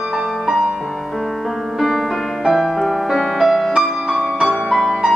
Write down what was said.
(no speech)